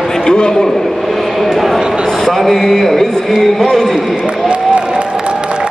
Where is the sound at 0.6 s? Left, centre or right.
Centre.